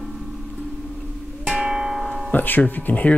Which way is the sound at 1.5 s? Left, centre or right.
Centre.